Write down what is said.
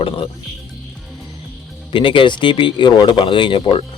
പിന്നെ KSTP ഈ road പണിത് കഴിഞ്ഞപ്പോൾ